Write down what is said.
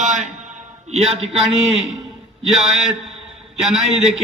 या ठिकाणी जे आहेत त्यांनाही देखील.